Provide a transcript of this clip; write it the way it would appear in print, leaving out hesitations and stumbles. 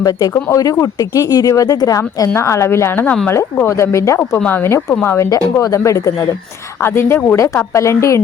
ത്തേക്കും ഒരു കുട്ടിക്ക് 20 ഗ്രാം എന്ന അളവിലാണ് നമ്മൾ ഗോതമ്പിന്റെ ഉപ്പുമാവിന്റെ ഗോതമ്പ് എടുക്കുന്നത്. അതിന്റെ കൂടെ കപ്പലണ്ടി.